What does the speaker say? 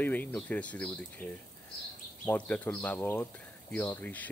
به این نکته رسیده بوده که ماده المواد یا ریشه.